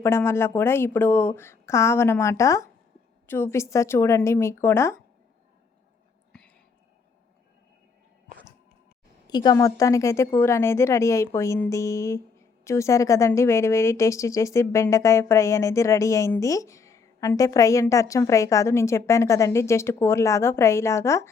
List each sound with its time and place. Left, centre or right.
0.0 s a woman's voice: centre
6.3 s whispering: centre
9.2 s a woman's voice: centre